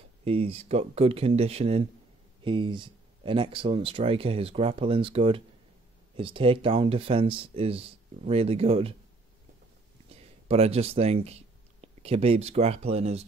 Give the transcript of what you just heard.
He's got good conditioning. He's an excellent striker. His grappling's good. His takedown defense is really good. But I just think Khabib's grappling is